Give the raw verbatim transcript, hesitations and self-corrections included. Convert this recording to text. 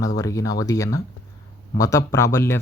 ವರೆಗಿನ ಅವಧಿಯನ್ನು ಮತ ಪ್ರಾಬಲ್ಯ.